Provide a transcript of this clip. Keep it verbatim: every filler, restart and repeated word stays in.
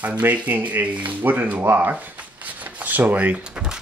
I'm making a wooden lock. So I